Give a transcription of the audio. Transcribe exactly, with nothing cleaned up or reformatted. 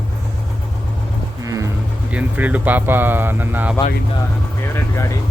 ಹ್ಞೂ ಎನ್ಫೀಲ್ಡು ಪಾಪ, ನನ್ನ ಅವಾಗಿಂದ ನನ್ನ ಫೇವ್ರೇಟ್ ಗಾಡಿ.